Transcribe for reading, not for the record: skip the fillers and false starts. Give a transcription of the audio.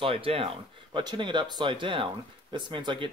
Upside down. By turning it upside down, this means I get